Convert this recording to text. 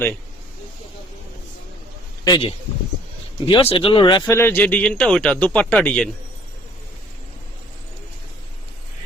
এই যে ভিউয়ার্স, এটা হলো র্যাফেলের যে ডিজাইনটা, ওইটা দোপাট্টা ডিজাইন।